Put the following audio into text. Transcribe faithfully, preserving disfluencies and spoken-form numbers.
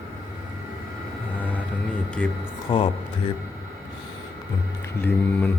อ่าทางนี้เก็บขอบเทป ริมมัน